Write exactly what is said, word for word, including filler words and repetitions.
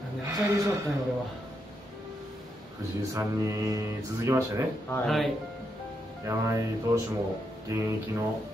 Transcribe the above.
なんではしゃいでしまったんや俺は。藤井さんに続きましてね、はい、山井投手も現役の。